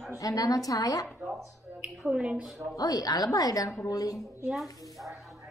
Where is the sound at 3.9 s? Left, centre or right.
Left.